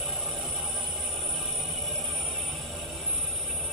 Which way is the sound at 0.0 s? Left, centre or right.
Centre.